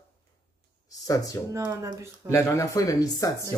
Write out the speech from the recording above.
Ça de sirop. Non, n'abuse pas. La dernière fois, il m'a mis ça de sirop.